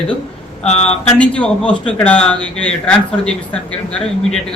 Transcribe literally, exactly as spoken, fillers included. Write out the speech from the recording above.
ఆ, అక్కడి నుంచి ఒక పోస్ట్ ఇక్కడ ఇక్కడ ట్రాన్స్ఫర్ చేపిస్తాను కిరణ్ గారు ఇమీడియట్గా.